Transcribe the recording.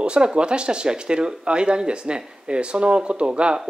おそらく私たちが生きている間にですね、そのことが。